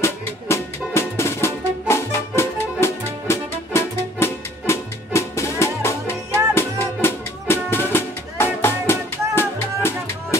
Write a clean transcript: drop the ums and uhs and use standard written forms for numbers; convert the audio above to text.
De rodillas de Tucumán, te traigo esta flor.